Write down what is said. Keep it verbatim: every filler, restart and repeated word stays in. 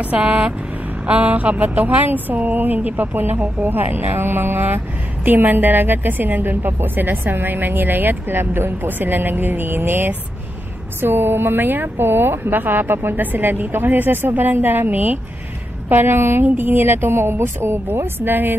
Sa uh, Kabatuhan. So, hindi pa po nakukuha ng mga Team Mandaragat kasi nandun pa po sila sa may Manila Yacht Club. Doon po sila naglilinis. So, mamaya po, baka papunta sila dito kasi sa sobrang dami, parang hindi nila to maubos-ubos dahil